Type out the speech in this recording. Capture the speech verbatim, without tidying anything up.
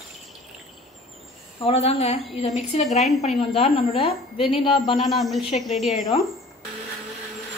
அவ்வளோதாங்க. இதை மிக்சியில் கிரைண்ட் பண்ணி வந்தால் நம்மளோட vanilla banana milk shake ready ஆகிடும்.